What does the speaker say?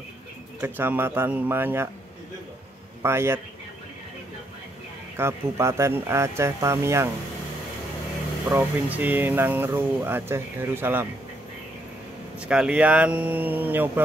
Kecamatan Manyak Payed, Kabupaten Aceh Tamiang, Provinsi Nanggroe Aceh Darussalam. Sekalian nyoba.